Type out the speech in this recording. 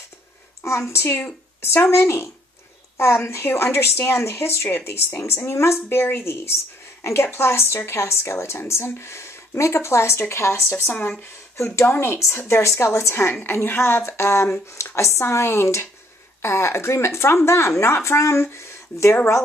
To so many who understand the history of these things, and you must bury these and get plaster cast skeletons and make a plaster cast of someone who donates their skeleton, and you have a signed agreement from them, not from their